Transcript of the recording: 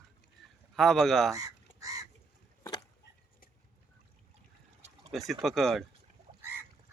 हा बघा, कशी पकड.